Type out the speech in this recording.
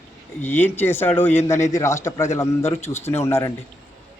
ఏం చేశాడో ఏందనేది రాష్ట్ర ప్రజలందరూ చూస్తూనే ఉన్నారండి.